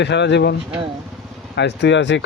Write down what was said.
সারা জীবন। হ্যাঁ। আজ তুই আছিস।